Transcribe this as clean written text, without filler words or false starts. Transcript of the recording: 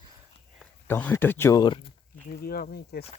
Tomato চোর। Video আমি case.